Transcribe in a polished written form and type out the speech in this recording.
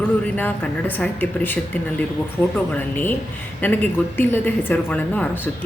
ಮಂಗಳೂರಿನ ಕನ್ನಡ ಸಾಹಿತ್ಯ ಪರಿಷತ್ತಿನಲ್ಲಿರುವ ಫೋಟೋಗಳಲ್ಲಿ ನನಗೆ ಗೊತ್ತಿಲ್ಲದ ಹೆಸರುಗಳನ್ನು ಅರಸುತ್ತಿದ್ದೆ.